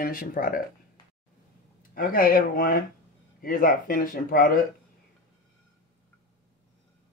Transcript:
Finishing product. Okay, everyone, here's our finishing product.